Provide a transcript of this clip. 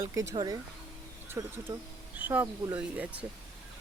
কালকে ঝড়ে ছোট ছোট সবগুলোই গেছে।